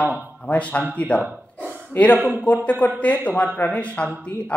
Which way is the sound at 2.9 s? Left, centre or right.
Left.